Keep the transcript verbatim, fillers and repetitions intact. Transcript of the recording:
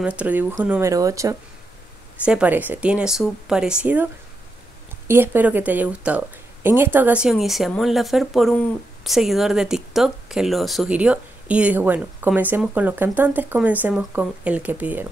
Nuestro dibujo número ocho se parece, tiene su parecido y espero que te haya gustado. En esta ocasión hice a Mon Laferte por un seguidor de TikTok que lo sugirió y dije, bueno, comencemos con los cantantes, comencemos con el que pidieron.